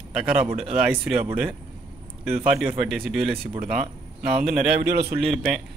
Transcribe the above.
டக்கரா board, அதாவது Aishwarya board. இது 40 40 AC dual AC board தான். நான் வந்து நிறையா வீடியோவில் சொல்லியிருப்பேன்.